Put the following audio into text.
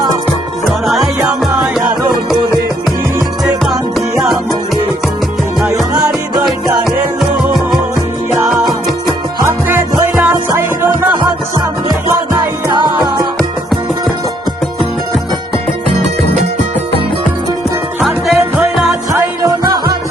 জড়াইয়া মায়ার ডোরে পিরিতে বান্ধিয়া মোরে, খেলাইও না হৃদয়টারে লইয়া। হাতে ধইরা ছাইরো না হাত সামনে আগাইয়া, হাতে ধইরা ছাইরো না হাত।